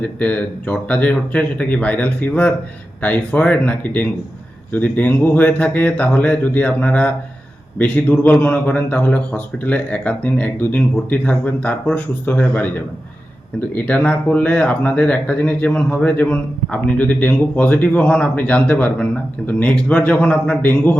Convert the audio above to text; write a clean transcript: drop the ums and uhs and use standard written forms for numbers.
যে জ্বরটা যে হচ্ছে সেটা কি viral fever, typhoid নাকি ডেঙ্গু। যদি ডেঙ্গু হয়ে থাকে তাহলে যদি আপনারা বেশি দুর্বল মনে করেন তাহলে হসপিটালে এক আধ দিন, এক দুদিন ভর্তি থাকবেন, তারপর সুস্থ হয়ে বাড়ি যাবেন। কিন্তু এটা না করলে আপনাদের একটা জিনিস যেমন হবে, যেমন আপনি যদি ডেঙ্গু পজিটিভও হন আপনি জানতে পারবেন না, কিন্তু নেক্সট বার যখন আপনার ডেঙ্গু